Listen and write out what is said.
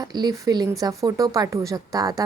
Lip फिलिंगचा photo पाठवू शकता. आता.